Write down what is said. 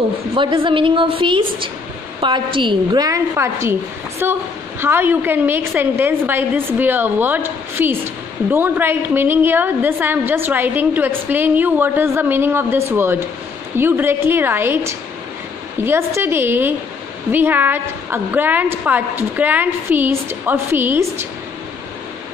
What is the meaning of feast? Party, grand party. So how you can make sentence by this word feast? Don't write meaning here. This I am just writing to explain you what is the meaning of this word. You directly write, yesterday we had a grand party, grand feast or feast.